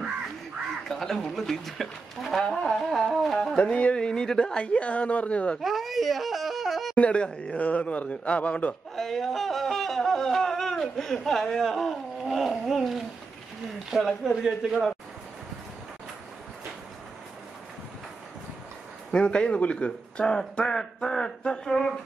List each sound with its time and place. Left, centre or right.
0.8 s speech: centre
3.5 s a man's voice: left
4.7 s speech: left
5.6 s yodeling: centre
7.0 s speech: left
8.9 s yodeling: centre
13.8 s speech: centre
19.1 s speech: left